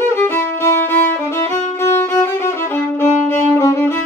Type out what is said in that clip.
(no speech)